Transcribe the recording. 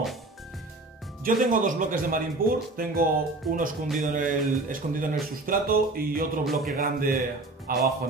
Yo tengo dos bloques de Marinepur, tengo uno escondido en el sustrato y otro bloque grande abajo.